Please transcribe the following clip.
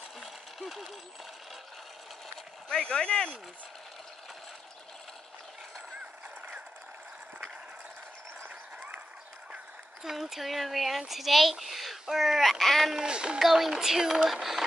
Where are you going, Ems? And today we're going to